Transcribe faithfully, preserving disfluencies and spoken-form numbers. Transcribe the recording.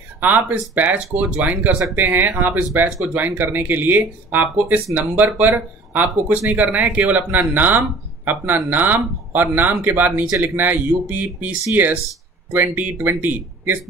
आप इस बैच को ज्वाइन कर सकते हैं। आप इस बैच को ज्वाइन करने के लिए आपको इस नंबर पर आपको कुछ नहीं करना है, केवल अपना नाम अपना नाम और नाम के बाद नीचे लिखना है U P P C S twenty twenty. इस।